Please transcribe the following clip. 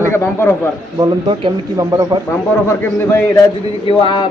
Bumper offer. বলেন তো কেমন কি bumper offer? Bumper offer কেমনে ভাই, এটা যদি কেউ